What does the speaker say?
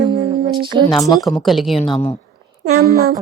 నమ్మకము కలిగి ఉన్నాము.